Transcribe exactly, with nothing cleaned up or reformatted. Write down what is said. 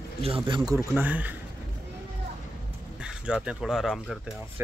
जहाँ पे हमको रुकना है। जाते हैं, थोड़ा आराम करते हैं और फिर।